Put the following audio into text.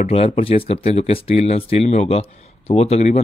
Dryer purchase करते हैं जो कि steel and steel में होगा तो वो तकरीबन।